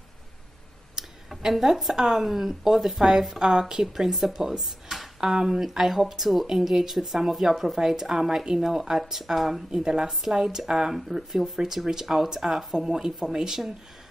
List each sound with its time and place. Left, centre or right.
1.6 s speech: centre
3.3 s speech: right
3.9 s speech: centre
5.3 s speech: centre
5.6 s speech: centre
9.7 s speech: right